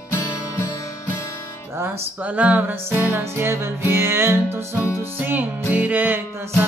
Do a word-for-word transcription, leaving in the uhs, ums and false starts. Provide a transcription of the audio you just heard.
Las palabras se las lleva el viento, son tus indirectas.